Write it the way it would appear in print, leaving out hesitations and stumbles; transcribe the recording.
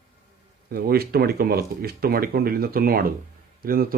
ಇಷ್ಟು ಮಡಿಕೊಂಬಲಕು, ಇಷ್ಟು ಮಾಡಿಕೊಂಡು ಇಲ್ಲಿಂದ ತುಂಡು ಮಾಡೋದು, ಇಲ್ಲಿಂದ.